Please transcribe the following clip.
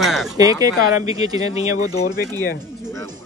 एक एक RMB की चीज़ें दी हैं, वो 2 रुपये की है।